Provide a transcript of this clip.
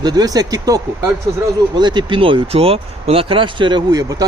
Надивився як тіктоку. Кажуть, що зразу валити піною. Чого? Вона краще реагує, бо там.